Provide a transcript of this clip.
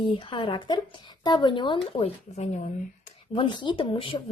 Характер. Та Воньон, ой, Воньон, Вонхі, тому що.